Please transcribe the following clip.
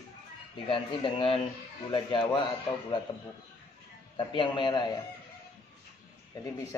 Diganti dengan gula Jawa atau gula tebu, tapi yang merah ya. Jadi bisa.